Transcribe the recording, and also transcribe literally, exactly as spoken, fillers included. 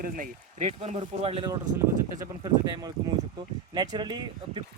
गरज नाही. रेट पण भरपूर वाढलेला वॉटर सोल्युबलचा, त्याचा पण खर्च त्यामुळे कमी होऊ शकतो. नॅचरली.